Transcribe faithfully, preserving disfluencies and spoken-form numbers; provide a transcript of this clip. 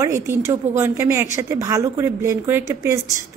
এই তিনটে উপকরণকে আমি একসাথে ভালো করে ব্লেন্ড করে একটা পেস্ট।